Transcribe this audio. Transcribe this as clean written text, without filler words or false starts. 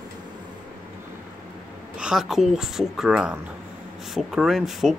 Hako Fukuran. Fukurin?